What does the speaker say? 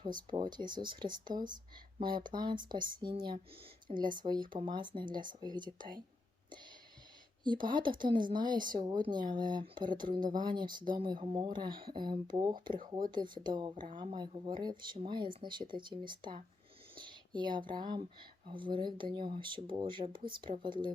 Господь Ісус Христос має план спасіння для своїх помазаних, для своїх дітей. І багато хто не знає сьогодні, але перед руйнуванням Содому і Гомори Бог приходив до Авраама і говорив, що має знищити ті міста. І Авраам говорив до нього, що Боже, будь справедливий.